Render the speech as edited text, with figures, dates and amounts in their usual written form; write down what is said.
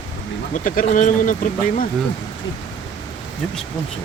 Problema. Magkakaroon na naman ng problema. Yung sponsor.